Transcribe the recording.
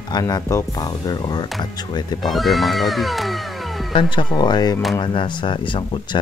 Annatto powder or achuete powder mga lodi. Tansya ko ay mga nasa isang kutsara.